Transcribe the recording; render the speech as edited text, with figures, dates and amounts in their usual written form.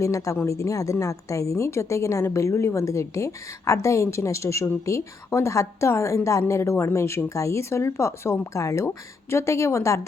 ತಗೊಂಡಿದ್ದೀನಿ, ಅದನ್ನು ಹಾಕ್ತಾಯಿದ್ದೀನಿ. ಜೊತೆಗೆ ನಾನು ಬೆಳ್ಳುಳ್ಳಿ ಒಂದು ಗೆಡ್ಡೆ, ಅರ್ಧ ಇಂಚಿನಷ್ಟು ಶುಂಠಿ, ಒಂದು 10 ಇಂದ 12 ಒಣಮೆಣ್ಸಿನ್ಕಾಯಿ, ಸ್ವಲ್ಪ ಸೋಂಕಾಳು, ಜೊತೆಗೆ ಒಂದು ಅರ್ಧ.